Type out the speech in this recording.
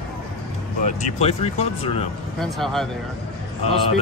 But do you play three clubs or no? Depends how high they are. Most